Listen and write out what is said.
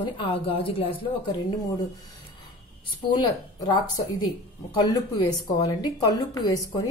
ఆ గాజు గ్లాసులో ఒక 2-3 స్పూన్ల రాక్స్ ఇది కల్లుప్పు వేసుకోవాలండి. కల్లుప్పు వేసుకొని.